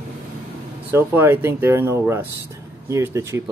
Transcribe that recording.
So far I think there are no rust. Here's the cheap